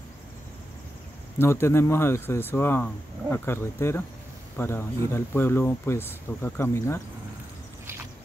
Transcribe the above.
No tenemos acceso a carretera. Para ir al pueblo pues toca caminar.